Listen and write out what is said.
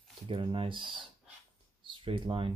to get a nice straight line.